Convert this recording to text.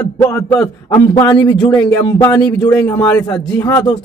बहुत बहुत अंबानी भी जुड़ेंगे, अंबानी भी जुड़ेंगे हमारे साथ। जी हाँ दोस्तों।